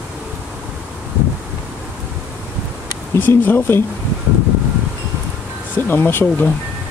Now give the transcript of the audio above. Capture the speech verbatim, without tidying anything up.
He seems healthy. Sitting on my shoulder.